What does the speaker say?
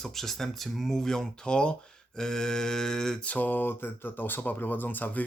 Przestępcy mówią to, co ta osoba prowadząca.